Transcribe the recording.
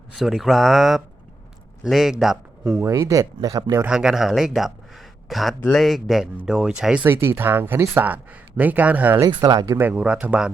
สวัสดีครับ เลขดับหวยเด็ดนะครับ แนวทางการหาเลขดับ คัดเลขเด่น โดยใช้สถิติทางคณิตศาสตร์ ในการหาเลขสลากกินแบ่งรัฐบาล